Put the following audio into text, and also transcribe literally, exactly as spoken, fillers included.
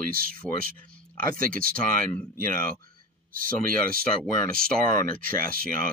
Police force. I think it's time, you know, somebody ought to start wearing a star on their chest, you know.